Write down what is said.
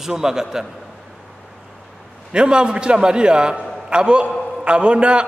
Kuzumagatana. Niyo mpamvu Bikira Mariya abo abona.